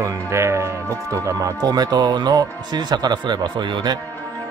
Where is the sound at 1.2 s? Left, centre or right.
Right.